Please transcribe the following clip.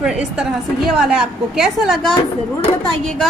इस तरह से ये वाला आपको कैसा लगा ज़रूर बताइएगा।